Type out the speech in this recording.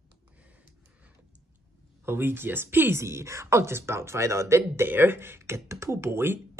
Luigi is peasy. I'll just bounce right on in there, get the pool boy.